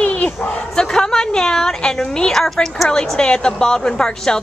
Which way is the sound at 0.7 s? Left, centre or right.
Centre.